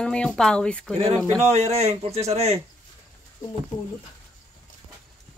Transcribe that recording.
Mo yung pawis ko na naman. Ire Pinoy, ere, purchase are. Tumutulo.